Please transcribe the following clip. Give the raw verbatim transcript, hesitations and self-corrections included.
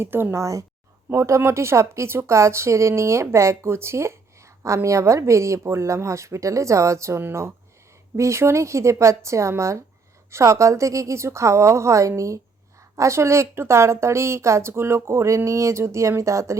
তো নয়। মোটামুটি সব কিছু কাজ সেরে নিয়ে ব্যাগ গুছিয়ে আমি আবার বেরিয়ে পড়লাম হসপিটালে যাওয়ার জন্য। ভীষণই খিদে পাচ্ছে আমার, সকাল থেকে কিছু খাওয়াও হয়নি। আসলে একটু তাড়াতাড়ি কাজগুলো করে নিয়ে যদি আমি তাড়াতাড়ি।